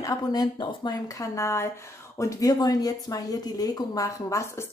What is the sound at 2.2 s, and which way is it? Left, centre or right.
Speech, left.